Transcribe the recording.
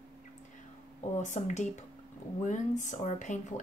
Or some deep wounds or a painful